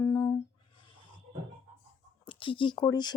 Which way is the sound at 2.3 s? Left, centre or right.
Centre.